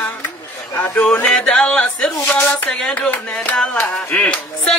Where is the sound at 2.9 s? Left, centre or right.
Centre.